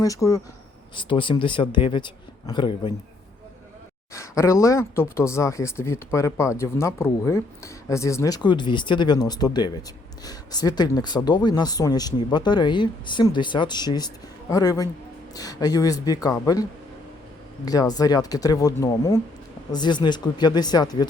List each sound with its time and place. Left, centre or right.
0.0 s speech: centre
4.1 s speech: centre
17.7 s speech: centre